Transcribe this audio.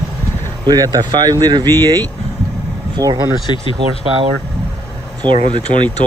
We got the 5-liter V8, 460 horsepower, 420 torque.